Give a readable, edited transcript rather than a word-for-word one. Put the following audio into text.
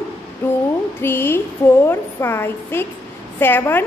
2, 3, 4, 5, 6, 7.